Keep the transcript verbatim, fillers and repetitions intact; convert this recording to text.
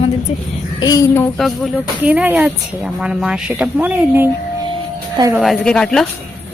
আমাদের যে এই নৌকাগুলো কেনাই আছে, আমার মা সেটা মনে নেই, তাই বাবা আজকে কাটলো।